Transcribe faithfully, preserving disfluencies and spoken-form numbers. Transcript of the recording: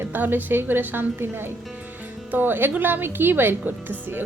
তাহলে সেই করে শান্তি নাই। তো এগুলো আমি কি বাইর করতেছি?